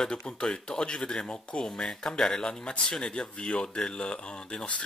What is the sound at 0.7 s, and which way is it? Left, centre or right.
Speech, left.